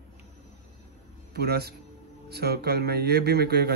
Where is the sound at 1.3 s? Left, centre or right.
Right.